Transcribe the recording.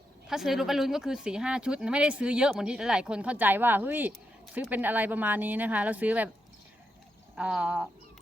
ถ้าซื้อรุ้นไปลุ้นก็คือ4-5ชุดไม่ได้ซื้อเยอะเหมือนที่หลายๆคนเข้าใจว่าเฮ้ยซื้อเป็นอะไรประมาณนี้นะคะ เราซื้อแบบ